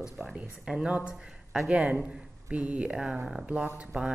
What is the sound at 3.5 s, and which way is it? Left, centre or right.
Speech, centre.